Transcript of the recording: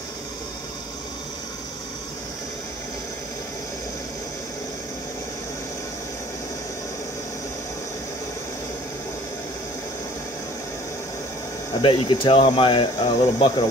I bet you could tell how my little bucket of